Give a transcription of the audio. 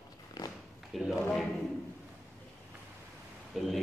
Belonging.